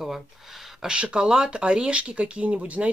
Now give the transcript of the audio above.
Шоколад, орешки какие-нибудь, знаете.